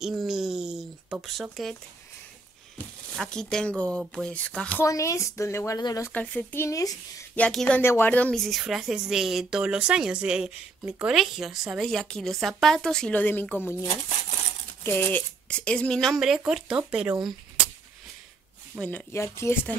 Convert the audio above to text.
Y mi popsocket. Aquí tengo pues cajones donde guardo los calcetines y aquí donde guardo mis disfraces de todos los años de mi colegio, ¿sabes? Y aquí los zapatos y lo de mi comunión, que es mi nombre corto, pero bueno, y aquí está